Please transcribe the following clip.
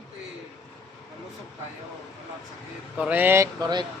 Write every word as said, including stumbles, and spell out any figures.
Malusog tayo, walang sakit. Correct, correct.